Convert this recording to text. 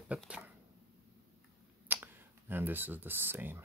And this is the same.